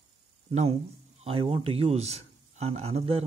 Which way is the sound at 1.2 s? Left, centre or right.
Right.